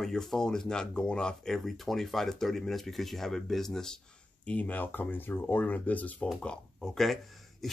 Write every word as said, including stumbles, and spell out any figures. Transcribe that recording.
Your phone is not going off every twenty-five to thirty minutes because you have a business email coming through or even a business phone call, okay? It's